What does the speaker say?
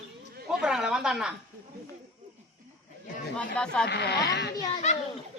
கூப்பிடுறாங்களே, வந்தாண்ணா. வந்தா சாப்பிடுவேன். முடியாது.